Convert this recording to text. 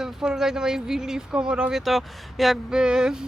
W porównaniu do mojej willi w Komorowie to jakby.